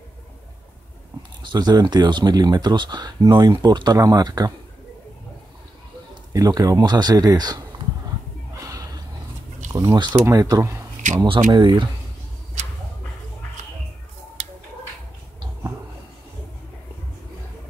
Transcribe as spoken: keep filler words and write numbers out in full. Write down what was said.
Esto es de veintidós milímetros, no importa la marca. Y lo que vamos a hacer es, con nuestro metro, vamos a medir.